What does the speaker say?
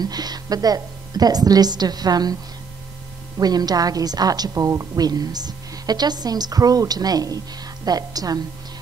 But that's the list of William Dargie's Archibald wins. It just seems cruel to me that.